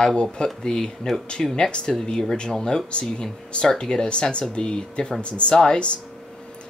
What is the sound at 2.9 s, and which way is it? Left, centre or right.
Speech, left.